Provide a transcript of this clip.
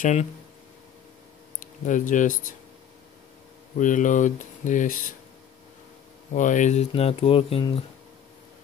Let's just reload this. Why is it not working?